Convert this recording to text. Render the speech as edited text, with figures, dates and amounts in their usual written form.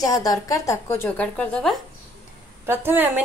ଯାହା ଦରକାର ତାକୁ ଯୋଗାଡ଼ କରିଦେବା। ପ୍ରଥମେ ଆମେ